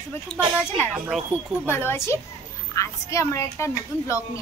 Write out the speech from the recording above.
সবাই খুব ভালো আছেন আর আমরাও খুব খুব ভালো আছি। আজকে আমরা একটা নতুন ব্লগ নিয়ে।